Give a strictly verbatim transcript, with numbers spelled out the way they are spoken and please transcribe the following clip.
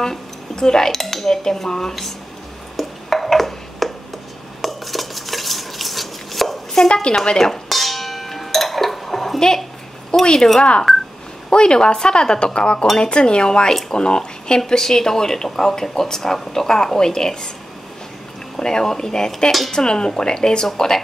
ぐらい入れてます。洗濯機の上だよ。で、オイルはオイルはサラダとかはこう熱に弱いこのヘンプシードオイルとかを結構使うことが多いです。これを入れて、いつももうこれ冷蔵庫で。